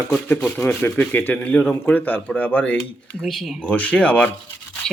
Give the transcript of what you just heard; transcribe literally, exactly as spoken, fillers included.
করতে প্রথমে পেঁপে কেটে নিলে ওরম করে, তারপরে আবার এই ঘষে ঘষে আবার।